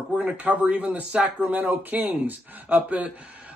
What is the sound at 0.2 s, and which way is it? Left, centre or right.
Speech, right.